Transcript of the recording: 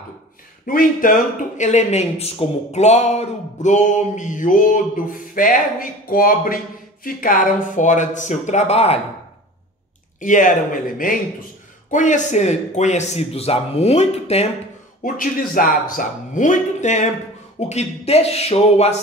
No entanto, elementos como cloro, bromo, iodo, ferro e cobre ficaram fora de seu trabalho. E eram elementos conhecidos há muito tempo, utilizados há muito tempo, o que deixou a